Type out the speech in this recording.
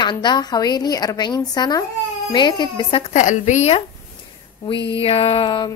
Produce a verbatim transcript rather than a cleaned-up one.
عندها حوالي أربعين سنة، ماتت بسكتة قلبية. و.